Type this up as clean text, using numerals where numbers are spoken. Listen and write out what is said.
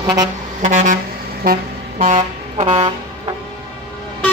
(no speech)